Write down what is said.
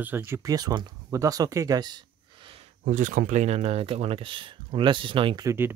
There's a GPS one, but that's okay, guys. We'll just complain and get one, I guess. Unless it's not included.